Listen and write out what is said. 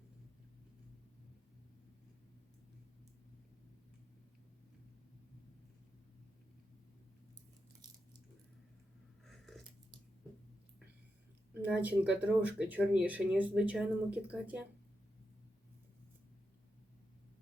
Начинка трошки чорніша, ніж в звичайному кіткаті.